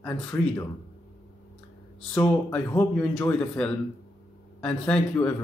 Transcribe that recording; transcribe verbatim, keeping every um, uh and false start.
and freedom. So I hope you enjoy the film, and thank you everyone.